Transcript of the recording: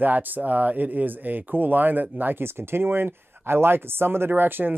That it is a cool line that Nike's continuing. I like some of the directions.